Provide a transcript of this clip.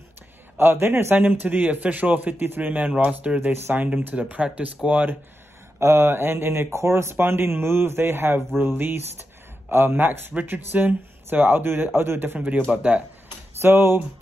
They didn't sign him to the official 53-man roster. They signed him to the practice squad. And in a corresponding move, they have released Max Richardson. So I'll do a different video about that. So.